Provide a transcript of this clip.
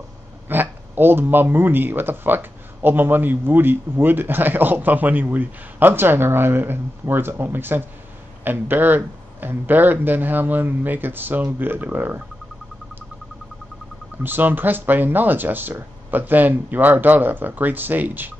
Old Mamuni. What the fuck? Old Mamuni Woody. Wood? Old Mamuni Woody. I'm trying to rhyme it in words that won't make sense. And Barrett and Den Hamlin make it so good. Whatever. I'm so impressed by your knowledge, Esther. But then, you are a daughter of a great sage.